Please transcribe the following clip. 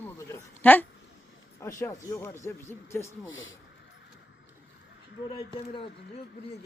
Olacak. He? Aşağısı yukarısı hepsi bir teslim olacak. Şimdi orayı demir atılıyor, buraya.